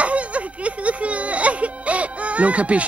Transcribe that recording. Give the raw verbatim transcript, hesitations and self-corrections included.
Non capisci?